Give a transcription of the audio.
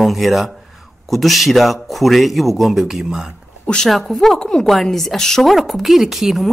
Kudushira kure y'ubugombe bw'Imana. Ushaka kuvuga ko umugwanizi ashobora kubwira ikintu?